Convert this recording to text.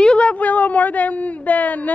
You love Willow more than